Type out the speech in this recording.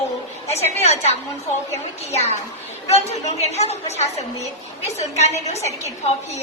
และใช้ประโยชน์จากมูลโคเพียงไม่กี่อย่าง รวมถึงโรงเรียนท่าตูมประชาเสริมมิตรมีศูนย์การเรียนรู้เศรษฐกิจพอเพียง